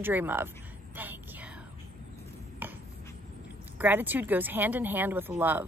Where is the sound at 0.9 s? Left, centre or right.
Centre.